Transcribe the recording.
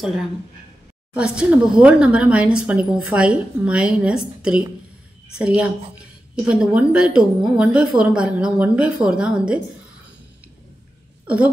சொல்கிறாங்க. ஃபஸ்ட்டு நம்ம ஹோல் நம்பரை மைனஸ் பண்ணிக்குவோம். 5 மைனஸ் 3, சரியா? இப்போ இந்த 1/2வும் 1/4 பாருங்களேன். 1/4 தான் வந்து ஏதோ.